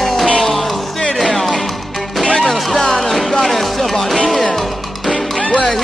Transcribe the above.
City. Frankenstein got himself a den where.